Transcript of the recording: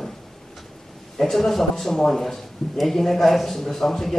Έξω από το σταθμό της Ομόνοιας, μια γυναίκα έπεσε μπροστά μου σαν.